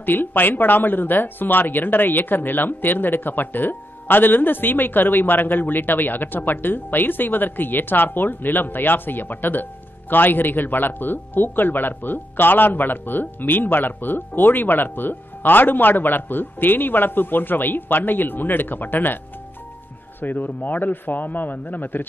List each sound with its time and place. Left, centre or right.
0.0 s speech: left
20.2 s speech: left